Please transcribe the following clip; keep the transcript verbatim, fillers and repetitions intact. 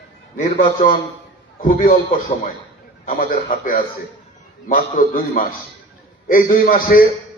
নির্বাচন খুবই অল্প সময় আমাদের হাতে আছে, মাত্র দুই মাস। এই দুই মাসে।